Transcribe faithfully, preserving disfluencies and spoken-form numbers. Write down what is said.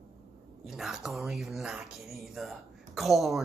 You're not gonna even like it either. Corn.